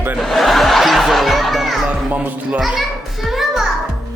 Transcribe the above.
Ben. Pirzolalar, danalar, mamutlar. Şuna bak.